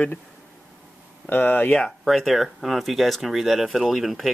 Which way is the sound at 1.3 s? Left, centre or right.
Left.